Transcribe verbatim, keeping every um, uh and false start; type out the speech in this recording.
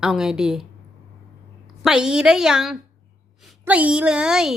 เอาไงดี ตีได้ยัง ตีเลย